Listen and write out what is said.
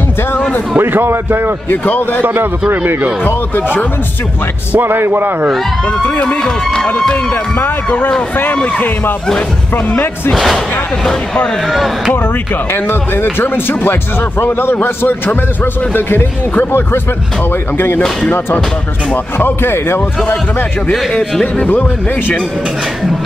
Down. What do you call that, Taylor? You call that? I thought that was the Three Amigos. You call it the German suplex. What ain't what I heard. Well, the Three Amigos are the thing that my Guerrero family came up with from Mexico, not the dirty part of Puerto Rico. And the German suplexes are from another wrestler, tremendous wrestler, the Canadian Crippler, Chris Benoit. Oh, wait, I'm getting a note. Do not talk about Chris Benoit. Okay, now let's go back to the matchup here. It's Navy Blue and Nation.